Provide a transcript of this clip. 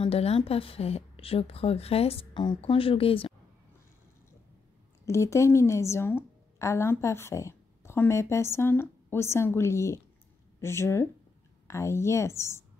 De l'imparfait, je progresse en conjugaison. Les terminaisons à l'imparfait. Première personne au singulier. Je, I, yes.